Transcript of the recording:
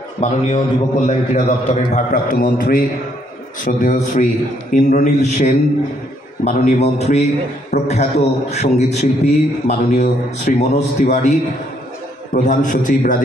মাননীয় যুব কল্যাণ ক্রীড়া দপ্তরের ভারপ্রাপ্ত মন্ত্রী শ্রদ্ধেয় শ্রী ইন্দ্রনীল সেন, মাননীয় মন্ত্রী প্রখ্যাত সঙ্গীত শিল্পী মাননীয় শ্রী মনোজ তিওয়ারি, প্রধান সচিব।